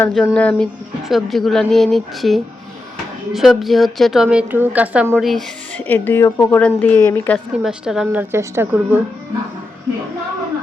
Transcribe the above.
জন্য আমি সবজিগুলো নিয়ে নিচ্ছি। সবজি হচ্ছে টমেটো, কাঁচামরিচ, এই দুই উপকরণ দিয়ে আমি কাসকি মাছটা রান্নার চেষ্টা করব।